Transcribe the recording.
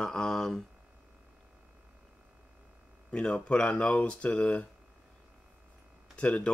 You know, put our nose to the door.